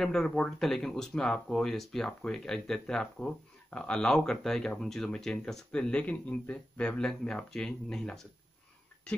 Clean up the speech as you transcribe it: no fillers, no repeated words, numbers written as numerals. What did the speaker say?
Reported था, लेकिन उसमें आपको ESP आपको एक एज देता है, आपको अलाउ करता है कि आप उन चीज़ों में चेंज कर सकते हैं, लेकिन इन पे वेवलेंथ में आप चेंज नहीं ला सकते। ठीक।